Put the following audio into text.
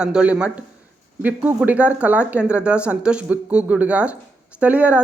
ಅಂದೊಳ್ಳಿಮಠ್, ಬಿಕ್ಕು ಗುಡಿಗಾರ್ ಕಲಾ ಕೇಂದ್ರದ ಸಂತೋಷ್ ಬಿಕ್ಕು ಗುಡಿಗಾರ್, ಸ್ಥಳೀಯರಾದ.